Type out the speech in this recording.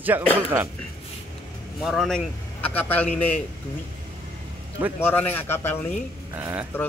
Jak kumpul tenan. Moro ning Akapelnine Dwi. Moro ning Akapelni. Heeh. Terus.